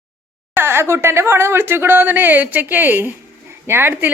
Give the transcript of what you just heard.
കുട്ടന്റെ phone വിളിച്ചുകൂടോന്നേ ഉച്ചക്കേ. ഞാൻ എടുത്തില്ല.